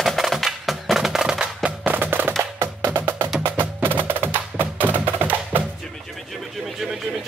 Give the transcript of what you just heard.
Jimmy, Jimmy, Jimmy, Jimmy, Jimmy, Jimmy.